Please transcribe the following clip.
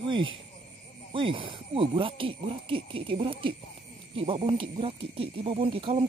Wih, wih, wih, berat Ki, berat Ki, Ki, Ki, berat Ki. Ki babon Ki, berat Ki, Ki, Ki babon Ki, kalem.